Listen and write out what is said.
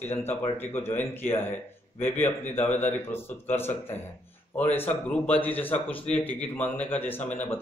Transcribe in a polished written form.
जनता party को join किया है, वे भी अपनी दावेदारी प्रस्तुत कर सकते हैं। और ऐसा ग्रुपबाजी जैसा कुछ नहीं है टिकट मांगने का, जैसा मैंने।